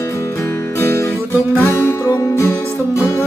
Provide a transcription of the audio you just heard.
อยู่ตรงนั้นตรงนี้เสมอ